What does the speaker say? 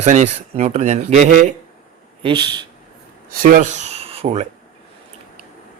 Is neuter gender. Gehe ich zur Schule.